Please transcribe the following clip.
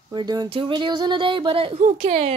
We're doing two videos in a day, but who cares?